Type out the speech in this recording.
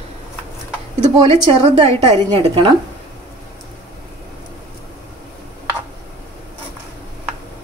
ഇതുപോലെ ചെറുതായിട്ട് അരിഞ്ഞെടുക്കണം.